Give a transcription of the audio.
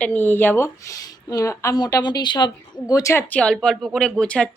নিয়ে যাব। আর মোটামুটি সব গোছাচ্ছি, অল্প অল্প করে গোছাচ্ছি।